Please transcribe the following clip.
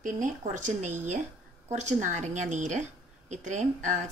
പിന്നെ കുറച്ച് നെയ്യ്, കുറച്ച് നാരങ്ങ നീര്, ഇത്രയും.